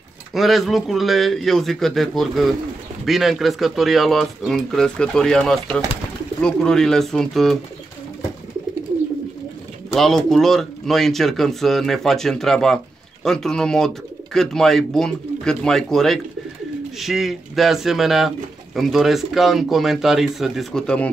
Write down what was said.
În rest, lucrurile eu zic că decurg bine în crescătoria noastră. Lucrurile sunt la locul lor. Noi încercăm să ne facem treaba într-un mod cât mai bun, cât mai corect și de asemenea îmi doresc ca în comentarii să discutăm.